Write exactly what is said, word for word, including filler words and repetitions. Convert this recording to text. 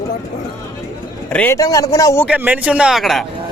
Rate అని అనుకున్నా, ఊకే మనిషి ఉన్నావు అక్కడ.